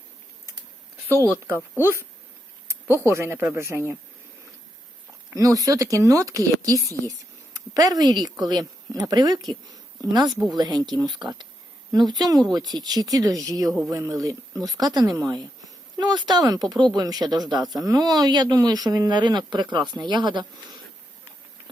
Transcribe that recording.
Солодка, вкус похожий на Преображення. Ну, все-таки нотки якісь є. Перший рік, коли на прививки, у нас був легенький мускат. Ну, в цьому році, чи ці дощі його вимили, муската немає. Ну, оставимо, попробуємо ще дождатися. Ну, я думаю, що він на ринок прекрасна ягода.